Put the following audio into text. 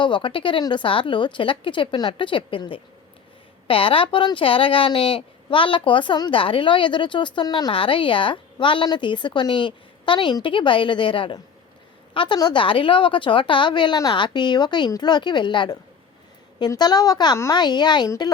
ఒకటికి రెండు సార్లు చిలక్కి చెప్పినట్టు చెప్పింది. పేరాపురం చేరగానే వాళ్ళ కోసం దారిలో ఎదురు చూస్తున్న నారయ్య వాళ్ళను తీసుకొని తన ఇంటికి బయలుదేరాడు. అతను దారిలో ఒక చోట వీళ్ళను ఆపి ఒక ఇంట్లోకి వెళ్ళాడు. ఇంతలో ఒక అమ్మాయి ఆ ఇంటిలో.